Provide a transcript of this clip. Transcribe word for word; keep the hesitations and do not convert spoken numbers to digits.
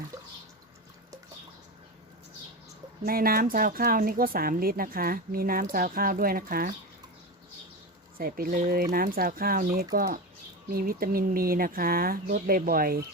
ในน้ำซาวข้าวนี่ก็สามลิตรนะคะ มีน้ำซาวข้าวด้วยนะคะ ใส่ไปเลยน้ำซาวข้าวนี้ก็มีวิตามินบีนะคะลดบ่อยๆ